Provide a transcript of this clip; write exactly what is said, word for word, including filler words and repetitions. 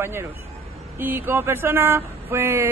Compañeros. Y como persona, pues.